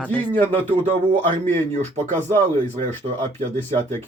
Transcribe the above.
Нападіння на трудову Арменію ж показали, зрештою, А-50, як.